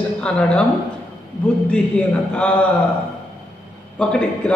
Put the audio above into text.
అనడం బుద్ధిహీనత. ఒకటి.